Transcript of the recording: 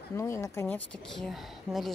Ну и, наконец-таки,